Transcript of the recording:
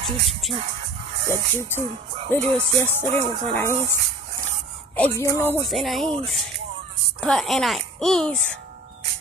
YouTube channel, like YouTube videos yesterday with Anais. If you know who's Anais, put Anais.